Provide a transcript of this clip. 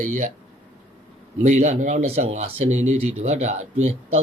ရက်မေလ2025စနေနေ့ထိတပတ်တာအတွင်းတောက်။